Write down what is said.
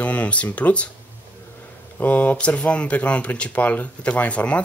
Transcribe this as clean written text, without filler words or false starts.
Unul simpluț. Observăm pe ecranul principal câteva informații.